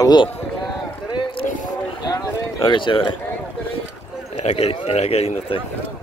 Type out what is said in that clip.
Saludos. Ah, qué chévere. Mira qué lindo estoy.